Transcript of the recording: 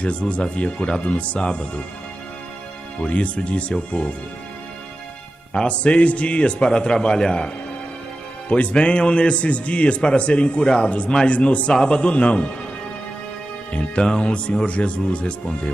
Jesus havia curado no sábado. Por isso disse ao povo: Há 6 dias para trabalhar, pois venham nesses dias para serem curados, mas no sábado não. Então o Senhor Jesus respondeu: